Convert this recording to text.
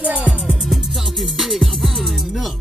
You talking big, I'm pulling up.